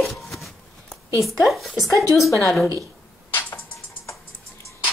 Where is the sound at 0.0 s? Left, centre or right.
Centre.